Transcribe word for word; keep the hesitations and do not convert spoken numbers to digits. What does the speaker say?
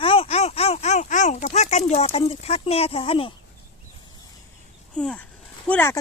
เอาเอาเอาเอาเอาก็พากันหยอกกันคักแน่แท้นี่ เฮ้อผู้ใดก็